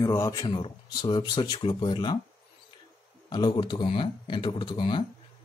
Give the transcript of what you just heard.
ஒரு ஆப்ஷன் வரும். So web சர்ச்சுக்குள்ளே போயிடலாம். அலோவ் கொடுத்துக்கோங்க, என்ட்ரு கொடுத்துக்கோங்க.